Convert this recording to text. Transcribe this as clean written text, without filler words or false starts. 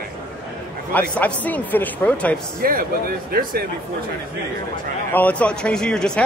I've seen finished prototypes. Yeah, but they're saying before Chinese New Year. They're trying to. Oh, it's all Chinese New Year just happened.